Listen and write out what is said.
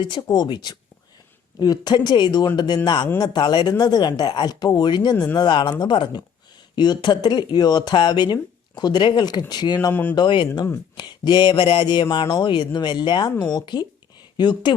കോപിച്ചു. യുദ്ധം ചെയ്തുകൊണ്ട് നിന്ന അങ്ങ് തളരുന്നത് കണ്ട് അല്പം ഒഴിഞ്ഞു നിന്നതാണെന്ന് പറഞ്ഞു. യുദ്ധത്തിൽ യോദ്ധാവിനും കുതിരകൾക്ക് ക്ഷീണമുണ്ടോ എന്നും ജയപരാജയമാണോ എന്നുമെല്ലാം നോക്കി യുക്തി.